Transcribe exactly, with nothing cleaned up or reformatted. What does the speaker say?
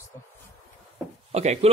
Ok, quello